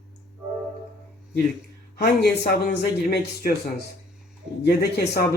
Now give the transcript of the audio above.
Girdik. Hangi hesabınıza girmek istiyorsanız yedek hesabı.